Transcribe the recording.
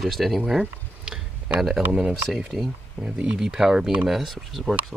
Just anywhere. Add an element of safety. We have the EVPower BMS, which works a